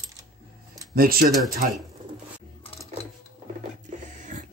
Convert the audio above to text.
Make sure they're tight.